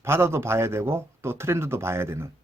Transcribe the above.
바다도 봐야 되고 또 트렌드도 봐야 되는.